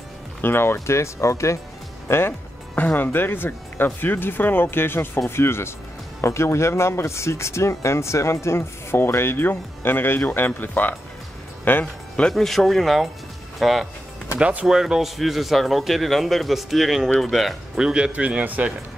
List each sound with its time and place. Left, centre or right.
0.4 s speech: left
2.0 s speech: left
2.7 s speech: left
6.2 s speech: left
11.8 s speech: centre
12.4 s speech: centre
14.4 s speech: right
14.7 s speech: centre
17.7 s speech: centre